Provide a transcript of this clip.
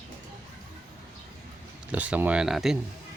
Close lang muna natin.